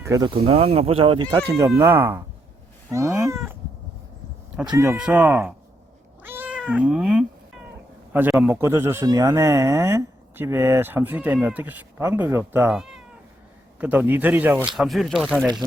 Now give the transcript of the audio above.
그래도 건강한가 보자. 어디 다친 데 없나? 응? 다친 데 없어? 응? 아재가 못 걷어줘서 미안해. 집에 삼순이 때문에 어떻게 방법이 없다. 그렇다고 니 드리자고 삼순이를 쫓아낼 수.